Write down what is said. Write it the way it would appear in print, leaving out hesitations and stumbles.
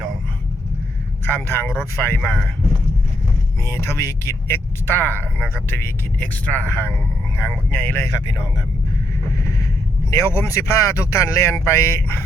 น้อง ข้ามทางรถไฟมา มีทวีกิจเอ็กซ์ตร้านะครับทวีกิจเอ็กซ์ตร้าห่างห่างบักใหญ่เลยครับพี่น้องครับ เดี๋ยวผมสิพาทุกท่านแล่นไป